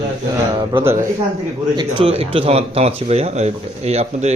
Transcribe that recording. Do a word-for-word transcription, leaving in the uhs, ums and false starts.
Brother, এখান থেকে ঘুরে যেতে হবে না। একটু একটু থামা- থামাচ্ছি ভাইয়া। এই- এই আপনাদের।